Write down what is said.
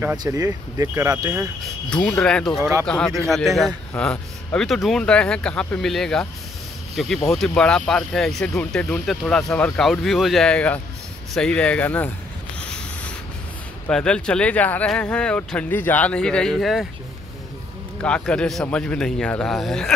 कहा चलिए देख कर आते हैं, ढूंढ रहे हैं दोस्तों और आपको भी दिखाते हैं। हाँ, अभी तो ढूंढ रहे हैं कहाँ पे मिलेगा, क्योंकि बहुत ही बड़ा पार्क है। ऐसे ढूंढते ढूंढते थोड़ा सा वर्कआउट भी हो जाएगा, सही रहेगा ना। पैदल चले जा रहे हैं और ठंडी जा नहीं रही है, क्या करे समझ में नहीं आ रहा है।